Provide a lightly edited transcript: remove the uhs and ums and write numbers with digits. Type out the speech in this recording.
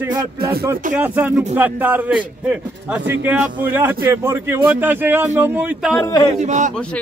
Llega el plato a casa nunca es tarde. Así que apurate porque vos estás llegando muy tarde.